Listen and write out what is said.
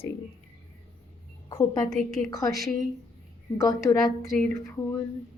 খোপা থেকে খসে গত রাত্রির ফুল।